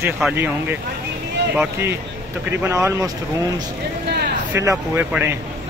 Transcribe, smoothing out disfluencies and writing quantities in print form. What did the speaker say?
खाली होंगे, बाकी तकरीबन almost rooms fill up हुए पड़े हैं।